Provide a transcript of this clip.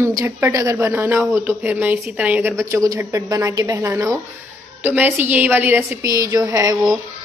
झटपट अगर बनाना हो तो फिर मैं इसी तरह ही, अगर बच्चों को झटपट बना के बहलाना हो तो मैं ऐसी यही वाली रेसिपी जो है वो।